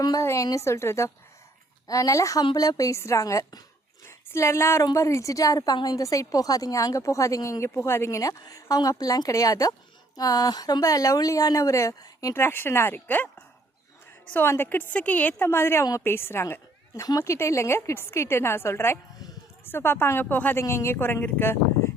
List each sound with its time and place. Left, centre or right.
0.2 s a woman's voice: left
1.9 s a woman's voice: left
7.7 s a woman's voice: left
12.3 s speech: left
14.4 s a woman's voice: left
15.8 s speech: left
16.0 s a woman's voice: left
16.9 s speech: left
17.2 s a woman's voice: left
20.6 s speech: left